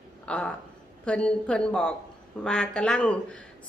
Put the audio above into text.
เพิ่นบอกว่ากำลัง